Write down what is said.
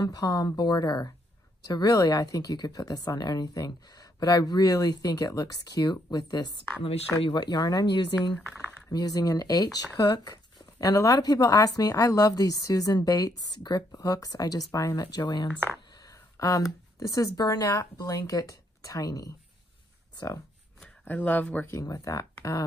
Pom border. So really, I think you could put this on anything, but I really think it looks cute with this. Let me show you what yarn I'm using. I'm using an H hook. And a lot of people ask me, I love these Susan Bates grip hooks. I just buy them at Joann's. This is Bernat Blanket Tiny. So I love working with that.